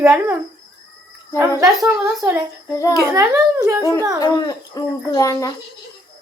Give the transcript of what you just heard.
Güvenli mi? Ama ben sormadan söyle. Nereden aldın? Güven şuradan aldım. Güvenli.